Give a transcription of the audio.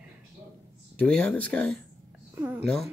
Do we have this guy? No?